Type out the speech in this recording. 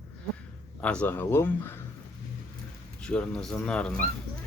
А загалом чорнозонарна.